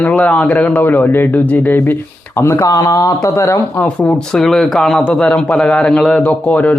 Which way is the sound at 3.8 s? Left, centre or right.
Centre.